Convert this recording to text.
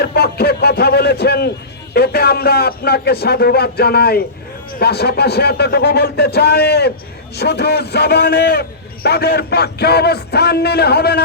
পক্ষে কথা বলেছেন, এতে আমরা আপনাকে সাধুবাদ জানাই। পাশাপাশি এতটুকু বলতে চাই, শুধু জবানে তাদের পক্ষে অবস্থান নিলে হবে না।